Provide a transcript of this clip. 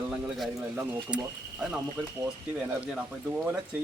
കാര്യങ്ങളെല്ലാം നോക്കുമ്പോൾ അത് നമുക്കൊരു പോസിറ്റീവ് എനർജിയാണ്. അപ്പോൾ ഇതുപോലെ.